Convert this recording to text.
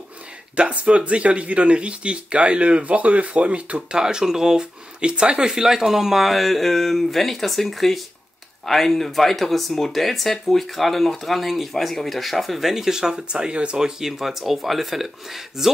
Das wird sicherlich wieder eine richtig geile Woche. Ich freue mich total schon drauf. Ich zeige euch vielleicht auch nochmal, wenn ich das hinkriege, ein weiteres Modellset, wo ich gerade noch dranhänge. Ich weiß nicht, ob ich das schaffe. Wenn ich es schaffe, zeige ich es euch jedenfalls auf alle Fälle. So.